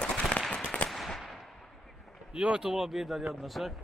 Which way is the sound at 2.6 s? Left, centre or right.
Centre.